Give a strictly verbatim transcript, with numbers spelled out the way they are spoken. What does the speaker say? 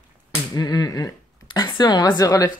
Mm, mm, mm. C'est bon, vas-y, relève.